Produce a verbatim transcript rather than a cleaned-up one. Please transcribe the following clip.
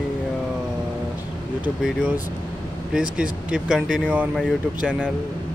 uh, YouTube videos. Please keep, keep continue on my YouTube channel.